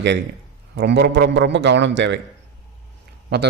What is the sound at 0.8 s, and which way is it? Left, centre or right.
A man's voice, right.